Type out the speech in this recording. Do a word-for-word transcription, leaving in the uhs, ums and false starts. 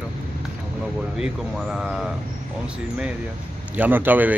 Cuando volví como a las once y media. Ya no está bebé.